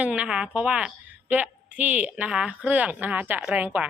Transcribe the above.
นึงนะคะ เพราะว่าด้วยที่นะคะเครื่องนะคะจะแรงกว่า